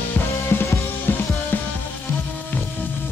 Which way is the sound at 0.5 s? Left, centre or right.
Left.